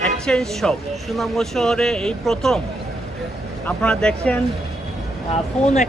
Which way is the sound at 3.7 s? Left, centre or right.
Centre.